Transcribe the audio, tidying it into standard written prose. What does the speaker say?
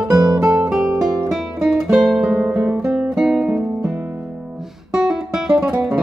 (no speech)